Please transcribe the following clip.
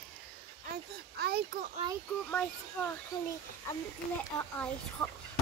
And I got my sparkly glitter eye top.